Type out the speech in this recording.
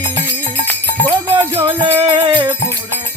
ও গো জ্বলে পুড়ে।